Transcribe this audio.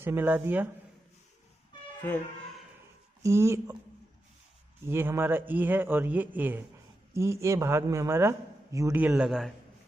से मिला दिया। फिर ई, ये हमारा ई है और ये ए है, ई ए भाग में हमारा UDL लगा है।